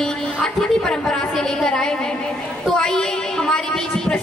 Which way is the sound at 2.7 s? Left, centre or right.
Centre.